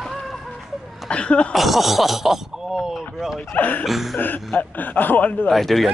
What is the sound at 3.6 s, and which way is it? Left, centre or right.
Speech, left.